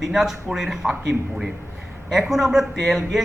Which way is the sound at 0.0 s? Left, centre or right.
Centre.